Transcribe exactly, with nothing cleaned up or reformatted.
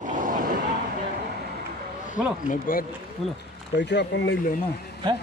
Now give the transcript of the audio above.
बोलो। मैं बात बोलो। पैसा अपन ले लो ना। है।